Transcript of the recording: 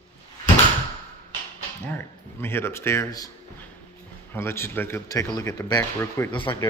All right, let me head upstairs. I'll let you take a look at the back real quick. Looks like